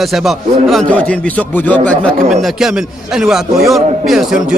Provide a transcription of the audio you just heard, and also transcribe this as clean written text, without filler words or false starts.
بالمناسبة رانا متواجدين بسوق بودواو بعد ما كملنا كامل أنواع الطيور، bien sûr.